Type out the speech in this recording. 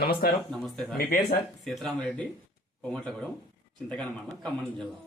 నమస్కారం. నమస్తే సార్. మీ పేరు సార్? సీతారామరెడ్డి, కోమట్లగూడెం, చింతకాని మండలం, ఖమ్మం జిల్లా.